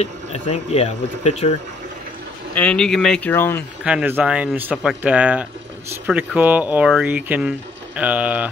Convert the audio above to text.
I think, yeah, with the picture. And you can make your own kind of design and stuff like that. It's pretty cool. Or you can